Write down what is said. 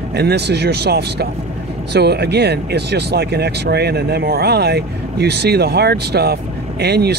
and this is your soft stuff. So again, it's just like an X-ray and an MRI. You see the hard stuff and you